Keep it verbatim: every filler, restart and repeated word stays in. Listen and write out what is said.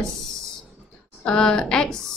Uh, X.